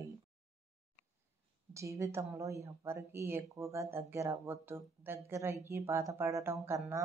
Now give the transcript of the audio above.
జీవితంలో ఎవ్వరికీ ఎక్కువగా దగ్గరవ్వొద్దు. దగ్గరయ్యి బాధపడటం కన్నా.